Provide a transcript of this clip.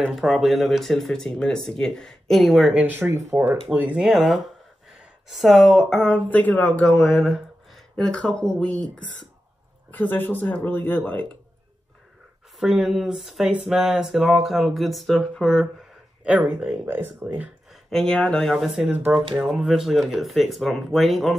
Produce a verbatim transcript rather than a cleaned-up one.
And probably another ten, fifteen minutes to get anywhere in Shreveport, Louisiana. So I'm thinking about going in a couple weeks because they're supposed to have really good like Freeman's face mask and all kind of good stuff for everything basically. And yeah, I know y'all been seeing this broke down. I'm eventually gonna get it fixed, but I'm waiting on